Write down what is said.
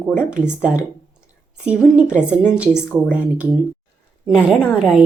కూడా పిలుస్తారు. శివుణ్ణి ప్రసన్నం చేసుకోవడానికి నరనారాయణ.